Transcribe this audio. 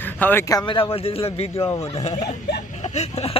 আমি ক্যামেরা বলতে দিলে ভিডিও হবো না।